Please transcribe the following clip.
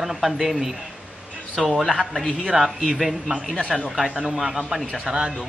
Ng pandemic, so lahat naghihirap, even Mang Inasal o kahit anong mga company, sasarado.